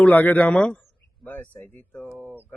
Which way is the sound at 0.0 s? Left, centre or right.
Left.